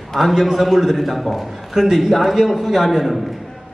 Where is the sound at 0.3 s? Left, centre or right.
Centre.